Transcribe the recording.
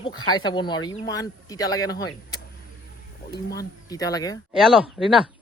খাই চাব নোৱাৰো, ইমান তিতা লাগে নহয়, ইমান তিতা লাগে। এয়া ল ৰীণা।